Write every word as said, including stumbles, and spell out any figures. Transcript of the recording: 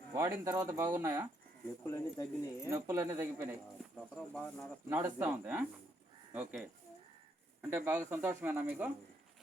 వాడిన తర్వాత బాగున్నాయా? నొప్పులన్నీ తగ్గినాయి. నొప్పులన్నీ తగ్గిపోయినాయి. ఒకరు బాగా నడుస్తుంది. నడుస్తూ ఉంది. ఆ? ఓకే, అంటే బాగా సంతోషమేనా మీకు?